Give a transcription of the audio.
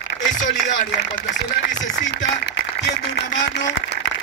Es solidaria, cuando se la necesita, tiende una mano.